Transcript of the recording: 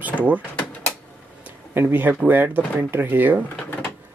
Store, and we have to add the printer here.